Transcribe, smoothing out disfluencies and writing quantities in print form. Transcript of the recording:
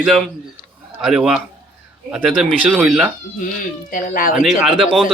एकदम. अरे वा, आता त्याचं मिश्रण होईल ना? त्याला लावायचं. आणि एक अर्धा पाऊण.